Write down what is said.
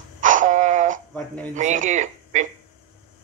What Navindu said? මේකේ.